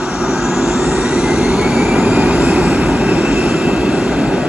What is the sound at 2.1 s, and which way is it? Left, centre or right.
Train, right.